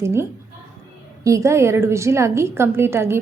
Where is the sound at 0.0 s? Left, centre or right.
Centre.